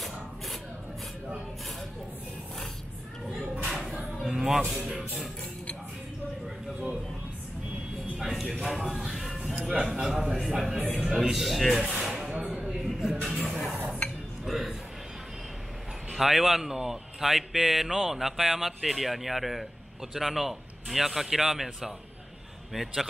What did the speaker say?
うまっ。美味しい。台湾の台北の中山ってエリアにあるこちらの宮かきラーメンさん、めっちゃ。